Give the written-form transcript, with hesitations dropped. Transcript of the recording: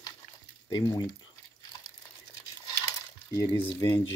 Tem muito. E eles vendem.